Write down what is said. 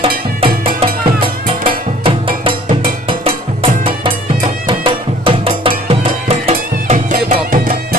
(no speech)